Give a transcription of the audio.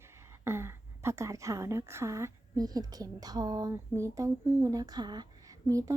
ผักกาดขาวนะคะ มีเห็ดเข็มทอง มีเต้าหู้นะคะ มีต้น